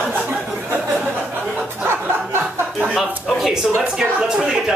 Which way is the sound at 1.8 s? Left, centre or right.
Right.